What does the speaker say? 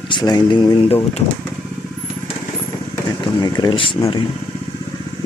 Sliding window to. Ito may grills na rin.